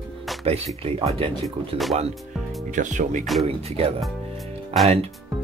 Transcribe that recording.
basically identical to the one you just saw me gluing together. And